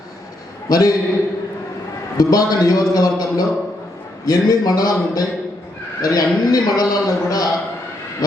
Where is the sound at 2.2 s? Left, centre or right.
Left.